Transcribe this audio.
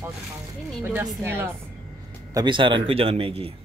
Ini Indomie, guys. Tapi saranku jangan Maggi.